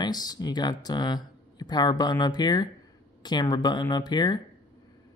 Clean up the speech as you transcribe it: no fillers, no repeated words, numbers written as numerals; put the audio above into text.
Nice. You got your power button up here, camera button up here.